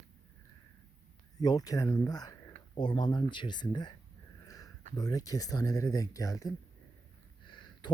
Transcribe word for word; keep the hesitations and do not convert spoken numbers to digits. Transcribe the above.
Yol kenarında ormanların içerisinde böyle kestanelere denk geldim.